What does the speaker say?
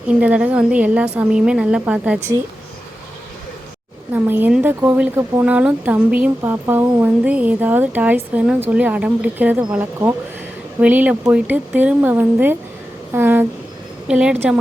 இந்த தடவை வந்து எல்லா சாமியுமே நல்லா பார்த்தாச்சு. நம்ம எந்த கோவிலுக்கு போனாலும் தம்பியும் பாப்பாவும் வந்து ஏதாவது டாய்ஸ் வேணும்னு சொல்லி அடம் பிடிக்கிறது வழக்கம். வெளியில் போயிட்டு திரும்ப வந்து விளையாட்டு ஜாமான்.